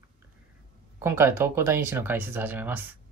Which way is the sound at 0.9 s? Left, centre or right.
Centre.